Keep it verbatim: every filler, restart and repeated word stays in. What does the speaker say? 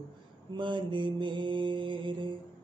मन मेरे।